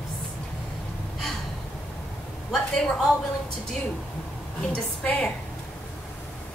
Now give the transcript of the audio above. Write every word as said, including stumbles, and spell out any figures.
What they were all willing to do in despair.